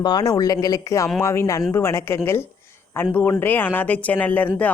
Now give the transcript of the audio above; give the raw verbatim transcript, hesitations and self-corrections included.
அன்பான உள்ளங்களுக்கு அம்மாவின் அன்பு வணக்கங்கள். அன்பு ஒன்றே அனாதை சேனல்லேருந்து.